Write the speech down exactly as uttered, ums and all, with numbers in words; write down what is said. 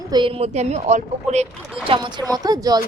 তো এর মধ্যে আমি অল্প করে একটু দু চামচের মতো জল।